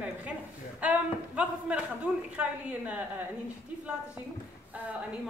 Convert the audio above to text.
Mee beginnen. Wat we vanmiddag gaan doen, ik ga jullie een initiatief laten zien. En iemand.